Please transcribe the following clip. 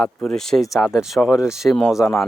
চাঁদপুরের সেই চাঁদের শহরের সেই মজা না।